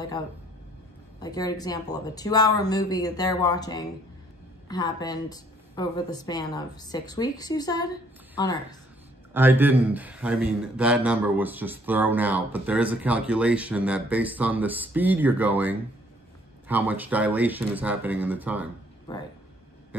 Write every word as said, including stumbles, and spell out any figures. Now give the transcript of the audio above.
Like a, like your example of a two-hour movie that they're watching happened over the span of six weeks, you said, on Earth. I didn't. I mean, that number was just thrown out, but there is a calculation that based on the speed you're going, how much dilation is happening in the time. Right.